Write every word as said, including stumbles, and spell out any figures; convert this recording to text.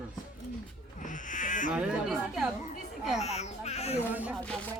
না।